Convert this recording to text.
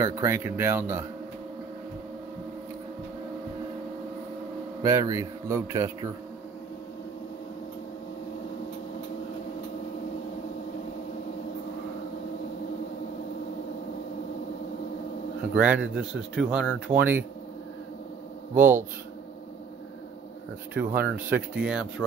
Start cranking down the battery load tester. Now, granted, this is 220 volts. That's 260 amps.